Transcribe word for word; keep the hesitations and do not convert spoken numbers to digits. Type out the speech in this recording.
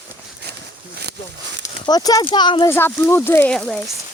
Оце да, ми заблудились.